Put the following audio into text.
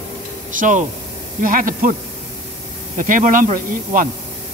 So you have to put the cable number 1.